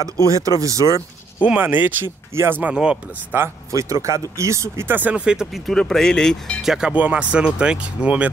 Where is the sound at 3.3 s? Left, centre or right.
Right.